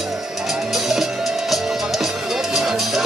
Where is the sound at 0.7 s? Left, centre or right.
Centre.